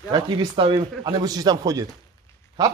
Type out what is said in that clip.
Já ti vystavím a nemusíš tam chodit.